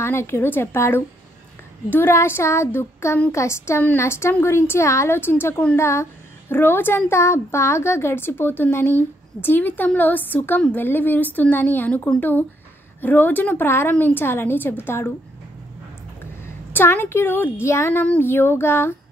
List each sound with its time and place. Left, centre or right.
0.0 s a woman's voice: left
6.5 s a woman's voice: left
16.7 s a woman's voice: left